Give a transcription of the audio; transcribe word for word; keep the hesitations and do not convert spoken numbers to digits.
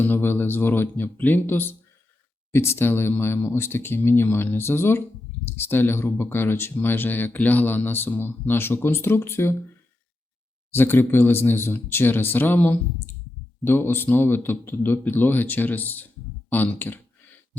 Встановили зворотньо плінтус. Під стелею маємо ось такий мінімальний зазор. Стеля, грубо кажучи, майже як лягла на саму нашу конструкцію. Закріпили знизу через раму до основи, тобто до підлоги через анкер.